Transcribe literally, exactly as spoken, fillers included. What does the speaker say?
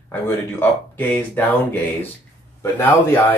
I'm going to do up gaze, down gaze, but now the eye